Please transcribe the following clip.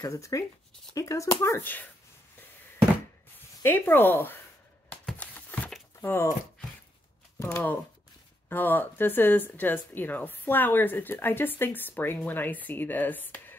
Because it's green, it goes with March. April. Oh, this is just, you know, flowers. I just think spring when I see this.